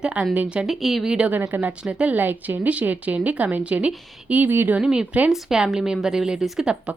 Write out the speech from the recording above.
అందించండి. ఈ వీడియో కనుక నచ్చినట్లయితే లైక్ చేయండి, షేర్ చేయండి, కమెంట్ చేయండి. ఈ వీడియోని మీ friends, family member, రిలేటివ్స్కి తప్పకుండా.